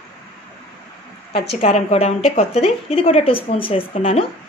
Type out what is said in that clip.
పచ్చికారం కూడా ఉంటే కొత్తది, ఇది కూడా 2 స్పూన్స్ వేసుకున్నాను.